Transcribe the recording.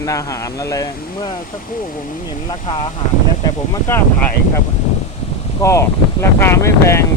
อาหารอะไร เมื่อสักครู่ผมเห็นราคาอาหารแล้วแต่ผมไม่กล้าถ่ายครับ ก็ราคาไม่แพง